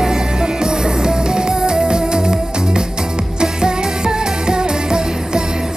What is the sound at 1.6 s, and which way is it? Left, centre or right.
Music, centre.